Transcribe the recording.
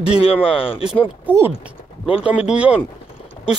Diine man, it's not good. Loolu tamit du yoon.